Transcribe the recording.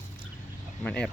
มันแอบ